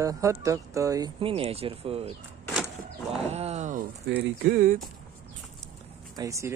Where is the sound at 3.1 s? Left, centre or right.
Right.